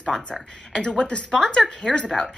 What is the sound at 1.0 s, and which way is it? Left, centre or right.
Speech, left.